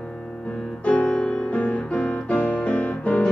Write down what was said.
(no speech)